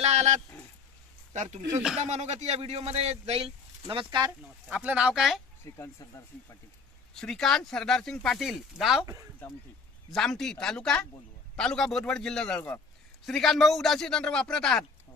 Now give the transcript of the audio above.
आलात तर तुमचं सुद्धा मनोगती या व्हिडिओमध्ये जाईल. नमस्कार. नमस्कार. आपलं नाव काय? श्रीकांत सरदारसिंग पाटील. श्रीकांत सरदारसिंग पाटील, गाव? जामठी. जामठी, तालुका? बोदवड. तालुका बोदवड, जिल्हा जळगाव. श्रीकांत भाऊ, उदासी तंत्र वापरत आहात.